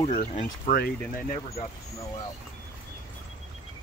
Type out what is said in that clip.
Odor and sprayed, and they never got the smell out.